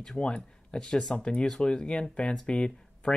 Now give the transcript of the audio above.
Each one. That's just something useful. Again, fan speed, frame.